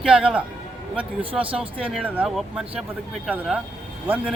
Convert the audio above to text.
ಆಗಲ್ಲ. ಇವತ್ತು ವಿಶ್ವಸಂಸ್ಥೆ ಏನು ಹೇಳದ, ಒಬ್ಬ ಮನುಷ್ಯ ಬದುಕಬೇಕಾದ್ರೆ ಒಂದಿನ.